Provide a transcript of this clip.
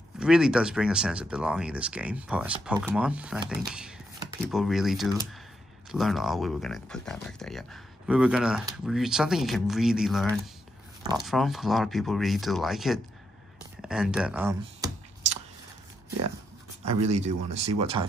Really does bring a sense of belonging, this game. As Pokemon, I think people really do learn. Oh, we were going to put that back there, yeah. We were going to, something you can really learn a lot from. A lot of people really do like it. And that, yeah, I really do want to see what type.